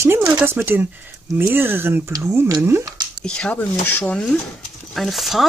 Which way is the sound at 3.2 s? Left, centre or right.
Centre.